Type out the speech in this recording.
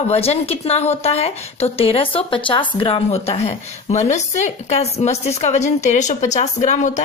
वजन कितना होता है? तो 1350 ग्राम होता है। मनुष्य का मस्तिष्क का वजन 1350 ग्राम होता है।